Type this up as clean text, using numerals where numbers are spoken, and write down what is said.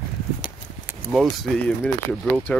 Mostly a miniature Bull Terrier.